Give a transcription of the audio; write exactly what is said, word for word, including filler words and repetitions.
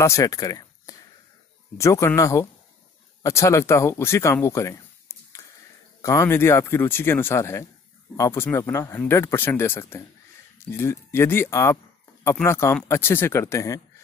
Set करें। जो करना हो, अच्छा लगता हो, उसी काम को करें। काम यदि आपकी रुचि के अनुसार है, आप उसमें अपना हंड्रेड परसेंट दे सकते हैं। यदि आप अपना काम अच्छे से करते हैं।